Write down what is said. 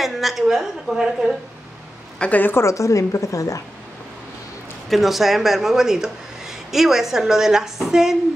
Y voy a recoger aquellos corotos limpios que están allá, que no se deben ver muy bonitos. Y voy a hacer lo de la cena.